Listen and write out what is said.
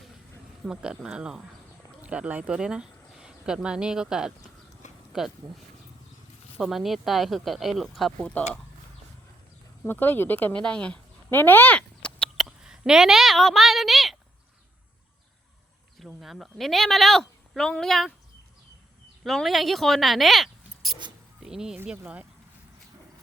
มากัดหมารอ กัดหลายตัวด้วยนะ กัดมานี่ก็กัด กัด พอมานี่ตายคือกัดไอ้คาปูต่อ มันก็เลยอยู่ด้วยกันไม่ได้ไง เน่เน่ เน่เน่ออกมาเดี๋ยวนี้ จะลงน้ำแล้วเน่เน่มาเร็ว ลงหรือยัง ลงหรือยังขี้โคลนน่ะเน่ เดี๋ยวนี่เรียบร้อย